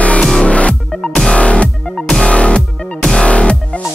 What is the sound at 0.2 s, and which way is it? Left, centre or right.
Music, centre.